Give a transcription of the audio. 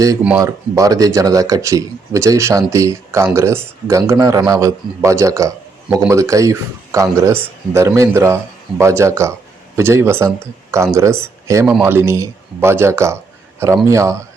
Vijayakumar Bharatiya Janata கட்சி, விஜய் சாந்தி காங்கிரஸ், கங்கனா ரணாவத் பாஜக, முகமது கைஃப் காங்கிரஸ், தர்மேந்திரா பாஜக, விஜய் வசந்த் காங்கிரஸ், ஹேமமாலினி பாஜக, ரம்யா.